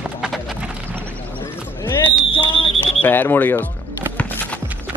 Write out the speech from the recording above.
पैर मुड़ गया उसका।